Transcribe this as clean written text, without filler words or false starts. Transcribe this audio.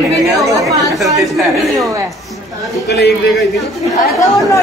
भी नहीं होगा, 5-5 भी नहीं होगा। तू कल एक देगा। अरे तो।